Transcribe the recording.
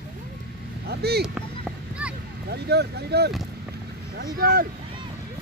Abi. Sekali dul, sekali dul. Sekali dul.